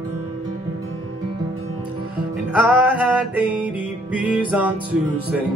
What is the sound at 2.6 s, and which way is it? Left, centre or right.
Music, centre.